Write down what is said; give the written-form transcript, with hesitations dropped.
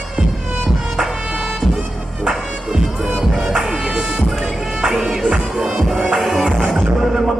Break it down like, break it down, break it down, break it down like.